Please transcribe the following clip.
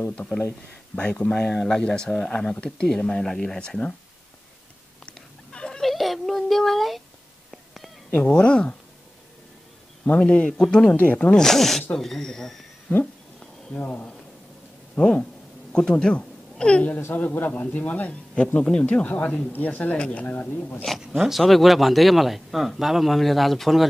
तपाईँलाई भाइको माया लागिरहेछ, आमाको त्यति धेरै माया लागिरहेको छैन? मम्मीले हेप्नुहुन्थ्यो मलाई। ए हो र, मम्मीले कुट्नु नि हुन्थ्यो, हेप्नु नि हुन्थ्यो? यस्तो हुन्छ नि त सर। यो हो, कुट्नुहुन्थ्यो? यसले सबै कुरा भन्थ्यो मलाई, हेप्नु पनि हुन्थ्यो, अनि यसैलाई हेला गर्ने पछि सबै कुरा भन्थ्यो कि मलाई। बाबा मम्मीले त आज फोन।